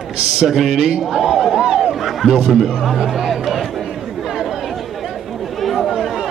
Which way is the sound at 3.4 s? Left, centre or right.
Centre.